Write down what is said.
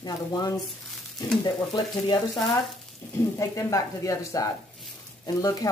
Now the ones that were flipped to the other side, take them back to the other side. And look how